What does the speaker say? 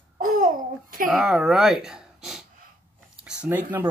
Oh, all right. Snake number